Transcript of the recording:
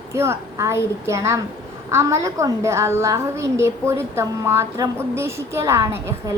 ആയിരിക്കണം. അമല് കൊണ്ട് അല്ലാഹുവിന്റെ പൊരുത്തം മാത്രം ഉദ്ദേശിക്കലാണ് ഇഖ്ലാസ്.